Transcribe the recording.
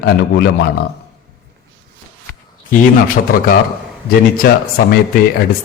അനുകൂലമാണ്. ഈ നക്ഷത്രക്കാർ ജനിച്ച സമയത്തെ